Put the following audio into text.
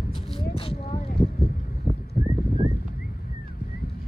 Near the water.